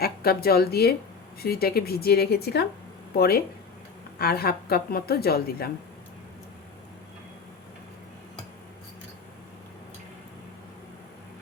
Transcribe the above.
1 cup জল দিয়ে সুজিটাকে ভিজিয়ে রেখেছিলাম, পরে আর হাফ কাপ মতো জল দিলাম।